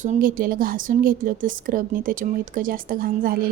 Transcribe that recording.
घेतलेलं, घासून घेतलं होतं स्क्रबनी, त्याच्यामुळे इतकं जास्त घाण झालेलं.